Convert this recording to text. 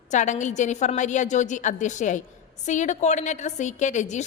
ചടങ്ങിൽ Jennifer Maria Joji അധ്യക്ഷയായി. Seed coordinator CK Rajeesh.